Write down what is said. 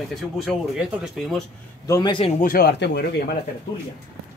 Este es un museo burgués porque estuvimos 2 meses en un museo de arte moderno que se llama La Tertulia.